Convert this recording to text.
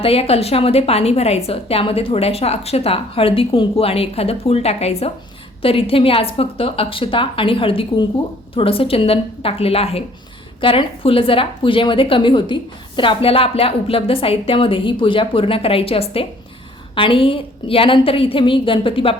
आता या कलशामध्ये पाणी भरायचं, त्यामध्ये थोड्याशा अक्षता, हळदी कुंकू आणि एखादं फूल टाकायचं. तर इथे मी आज फक्त अक्षता आणि हळदी कुंकू, थोडंसं चंदन टाकलेलं आहे, कारण फुलं जरा पूजेमध्ये कमी होती. तर आपल्याला आपल्या उपलब्ध साहित्यामध्ये ही पूजा पूर्ण करायची असते. आणि यानंतर इथे मी गणपती बाप्पा.